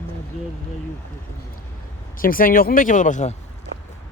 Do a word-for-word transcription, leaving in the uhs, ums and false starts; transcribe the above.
Zerre yok. Kimsen yok mu peki burada başka?